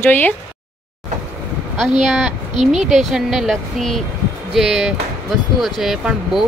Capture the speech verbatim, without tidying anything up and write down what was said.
જોઈએ. અહીંયા ઇમિટેશનને લગતી જે વસ્તુઓ છે એ પણ બહુ.